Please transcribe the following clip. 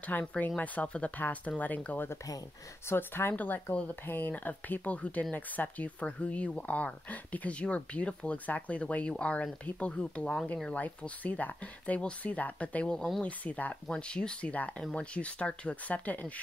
Time freeing myself of the past and letting go of the pain. So it's time to let go of the pain of people who didn't accept you for who you are, because you are beautiful exactly the way you are, and the people who belong in your life will see that. They will see that, but they will only see that once you see that and once you start to accept it and